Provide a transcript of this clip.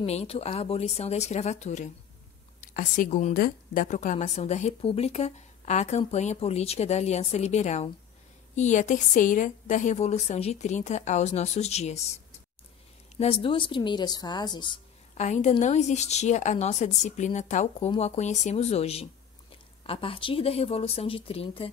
À abolição da escravatura. A segunda, da proclamação da República à campanha política da Aliança Liberal. E a terceira, da Revolução de 30 aos nossos dias. Nas duas primeiras fases, ainda não existia a nossa disciplina tal como a conhecemos hoje. A partir da Revolução de 30,